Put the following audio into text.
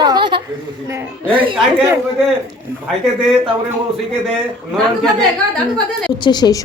এই কাইকে ওকে ভাইকে দে, তারপরে ওসিকে দে, নয়নকে দে। হচ্ছে সেই।